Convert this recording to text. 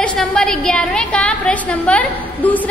प्रश्न नंबर 11वें का प्रश्न नंबर दूसरा।